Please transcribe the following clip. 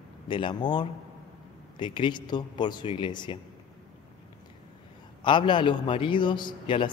Del amor de Cristo por su iglesia. Habla a los maridos y a las